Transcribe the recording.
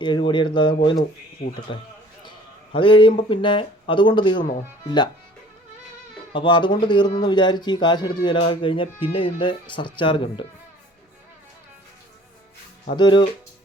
7 കോടി എടുത്ത് പോയെന്ന് കൂട്ടട്ടെ. അത് കഴിയുമ്പോൾ പിന്നെ അതുകൊണ്ട് തീർന്നോ? ഇല്ല. അപ്പോൾ അതുകൊണ്ട് തീർന്നെന്ന് വിചാരിച്ച് ഈ കാശെടുത്ത് ചിലവാക്കി കഴിഞ്ഞാൽ പിന്നെ ഇതിന്റെ സർചാർജുണ്ട്. അതൊരു.